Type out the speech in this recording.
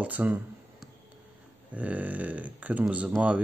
Altın, kırmızı, mavi.